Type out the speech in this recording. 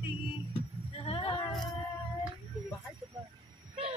Hi! Bye.